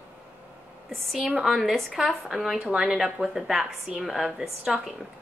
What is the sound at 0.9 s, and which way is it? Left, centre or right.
Speech, centre.